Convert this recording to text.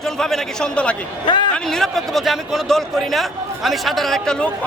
পাবে নাকি সন্দেহ লাগে। আমি নিরপেক্ষ বলছি, আমি কোনো দল করি না, আমি সাধারণ একটা লোক।